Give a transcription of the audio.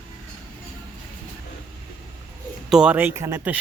তো আর এইখানেতে।